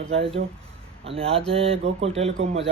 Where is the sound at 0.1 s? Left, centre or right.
Centre.